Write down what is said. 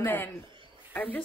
And then I'm just